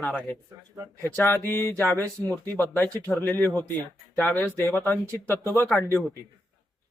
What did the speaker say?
आहे. ह्याच्या आधी ज्यावेळेस मूर्ती बदलायची ठरलेली होती, त्यावेळेस देवतांची तत्व काढली होती.